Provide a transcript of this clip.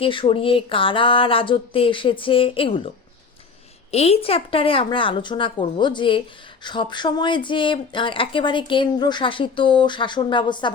সরিয়ে কারা রাজত্বে এসেছে, এগুলো। এই চ্যাপ্টারে আমরা আলোচনা করব যে সবসময় যে একেবারে কেন্দ্রশাসিত শাসন ব্যবস্থা।